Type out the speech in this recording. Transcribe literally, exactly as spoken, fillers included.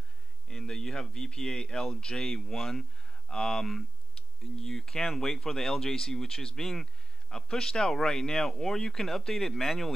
And uh, you have V P A L J one. Um, you can wait for the L J C, which is being uh, pushed out right now, or you can update it manually.